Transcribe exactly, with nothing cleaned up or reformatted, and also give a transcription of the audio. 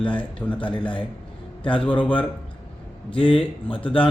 आहे ठेवण्यात आलेलं आहे. त्याचबरोबर जे मतदान.